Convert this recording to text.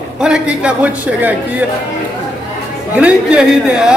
Olha quem acabou de chegar aqui. Grande RDA.